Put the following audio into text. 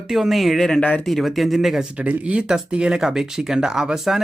21/7/2025 ഗസറ്റഡിൽ ഈ തസ്തികയിലേക്ക് അപേക്ഷിക്കേണ്ട അവസാന